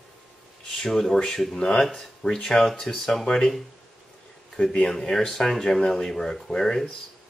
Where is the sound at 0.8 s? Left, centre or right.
Centre.